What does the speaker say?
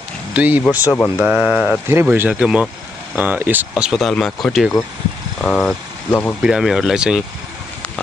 2 वर्षभन्दा धेरै भइसक्यो म यस अस्पतालमा खटिएको। लगभग बिरामीहरूलाई चाहिँ।